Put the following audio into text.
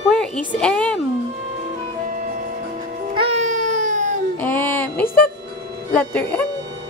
Where is M? M. Is that letter M?